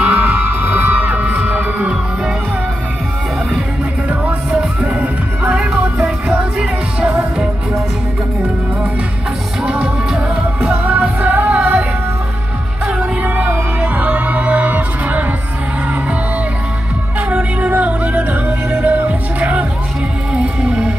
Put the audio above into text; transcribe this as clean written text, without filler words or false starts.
I saw the puzzle. I don't need to know, need to know, need to know what you gonna say. I don't need to know, need to know, need to know what you gonna change.